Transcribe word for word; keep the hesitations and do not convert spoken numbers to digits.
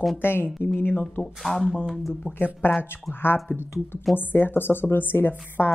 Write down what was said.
Contém? E menina, eu tô amando, porque é prático, rápido, tu, tu conserta a sua sobrancelha fácil.